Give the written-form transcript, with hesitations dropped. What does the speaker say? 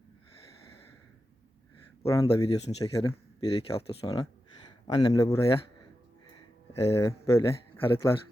Buranın da videosunu çekerim 1-2 hafta sonra. Annemle buraya böyle karıklar.